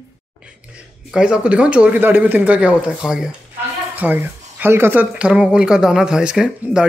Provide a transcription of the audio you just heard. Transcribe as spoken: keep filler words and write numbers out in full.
Guys आपको दिखाऊं चोर की दाढ़ी में तिनका क्या होता है। खा गया खा गया, हल्का सा थर्माकोल का दाना था इसके दाढ़ी।